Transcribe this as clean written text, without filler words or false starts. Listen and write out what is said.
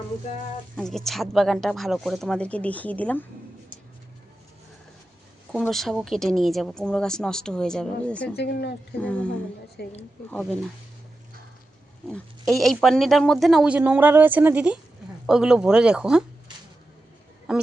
আজকে ছাদ বাগানটা ভালো করে তোমাদেরকে দেখিয়ে দিলাম। কুমড়োর শাকও কেটে নিয়ে যাব, কুমড়ো গাছ নষ্ট হয়ে যাবে, বুঝেছো? হবে না। এই পান্নিটার মধ্যে না ওই যে নোংরা রয়েছে না দিদি, ওইগুলো ভরে রেখো। হ্যাঁ। আমি।